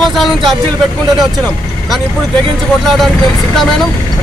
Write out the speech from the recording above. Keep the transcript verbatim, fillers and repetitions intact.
సంవత్సరాల నుంచి అర్జీలు పెట్టుకుంటూనే వచ్చినాం, కానీ ఇప్పుడు తెగించి కొట్లాడడానికి మేము సిద్ధమైనాం.